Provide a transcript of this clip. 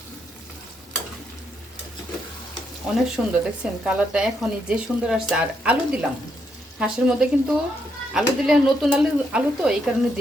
অনেক সুন্দর দেখছেন কালারটা এখনই যে সুন্দর আসছে। আর আলু দিলাম হাঁসের মধ্যে, কিন্তু আলু দিলে নতুন আলু তো এই কারণে।